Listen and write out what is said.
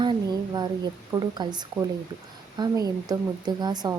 కానీ వారు ఎప్పుడూ కలుసుకోలేదు. ఆమె ఎంతో ముద్దుగా.